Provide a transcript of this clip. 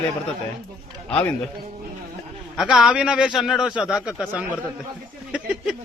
ಬರ್ತತೆ ಹಾವಿಂದು ಅಕ್ಕ. ಹಾವಿನ ವೇಷ 12 ವರ್ಷ ಅದಾಕಕ್ಕ ಸಾಂಗ್ ಬರ್ತತೆ.